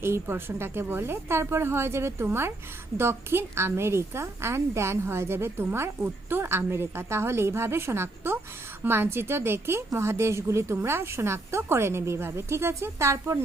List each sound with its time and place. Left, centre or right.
0.0 s a woman's voice: right